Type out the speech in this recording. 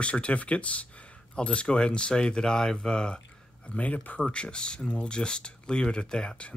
Certificates. I'll just go ahead and say that I've made a purchase, and we'll just leave it at that.